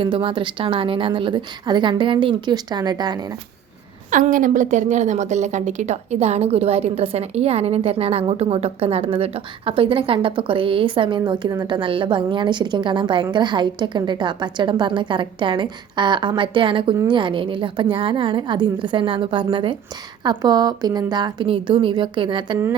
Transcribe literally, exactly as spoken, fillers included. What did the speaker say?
എന്തുമാത്രം ഇഷ്ടമാണ് ആനേനാന്നുള്ളത്. അത് കണ്ട് കണ്ട് എനിക്കും ഇഷ്ടമാണ് കേട്ടോ ആനേനെ. അങ്ങനെ നമ്മൾ തിരഞ്ഞെടുന്ന മുതലിനെ കണ്ടിട്ടോ. ഇതാണ് ഗുരുവായൂർ ഇന്ദ്രസേന. ഈ ആനേനെ തിരഞ്ഞാണ് അങ്ങോട്ടും ഇങ്ങോട്ടൊക്കെ നടന്നത് കേട്ടോ. അപ്പോൾ ഇതിനെ കണ്ടപ്പോൾ കുറേ സമയം നോക്കി നിന്നിട്ടോ. നല്ല ഭംഗിയാണ് ശരിക്കും കാണാൻ, ഭയങ്കര ഹൈറ്റൊക്കെ ഉണ്ട് കേട്ടോ. പച്ചടം പറഞ്ഞ കറക്റ്റാണ്. ആ മറ്റേ ആന കുഞ്ഞ് ആനേനല്ലോ, അപ്പം ഞാനാണ് അത് ഇന്ദ്രസേനാന്ന് പറഞ്ഞത്. അപ്പോൾ പിന്നെന്താ, പിന്നെ ഇതും ഇവയൊക്കെ ഇതിനെ തന്നെ.